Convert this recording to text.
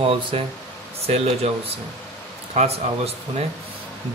આવશે? સેલ જ આવશે. ખાસ આ વસ્તુને.